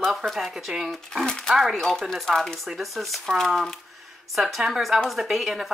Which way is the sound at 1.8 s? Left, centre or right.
Centre.